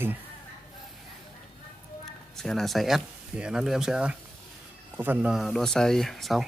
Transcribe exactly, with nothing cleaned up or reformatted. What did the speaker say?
Hình xe là size S, thì lát nữa em sẽ có phần đo size sau.